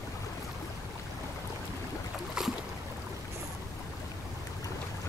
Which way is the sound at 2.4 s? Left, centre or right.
Centre.